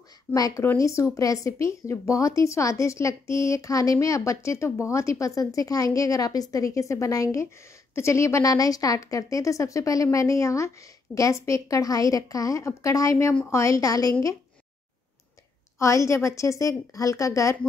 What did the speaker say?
Macaroni soup recipe, जो बहुत ही स्वादिष्ट लगती है ये खाने में। अब बच्चे तो बहुत ही पसंद से खाएंगे अगर आप इस तरीके से बनाएंगे। तो चलिए बनाना स्टार्ट करते हैं। तो सबसे पहले मैंने यहाँ गैस पे एक कढ़ाई रखा है। अब कढ़ाई में हम ऑयल डालेंगे। ऑयल जब अच्छे से हल्का गर्म